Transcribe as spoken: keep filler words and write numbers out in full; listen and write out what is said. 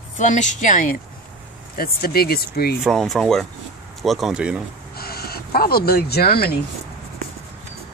Flemish Giant. That's the biggest breed. From from where? What country, you know? Probably Germany.